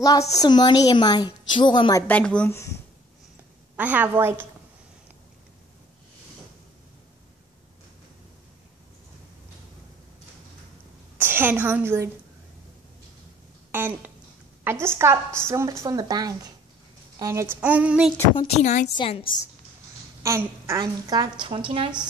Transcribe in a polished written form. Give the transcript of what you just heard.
Lots of money in my jewel in my bedroom. I have like 1000, and I just got so much from the bank, and it's only 29 cents. And I got 29